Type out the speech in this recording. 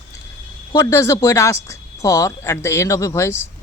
What does the poet ask for at the end of a voice?